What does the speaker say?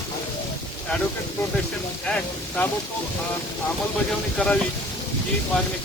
Advocate protection act ताबडतोब अंमलबजावणी करावी ही मागणी.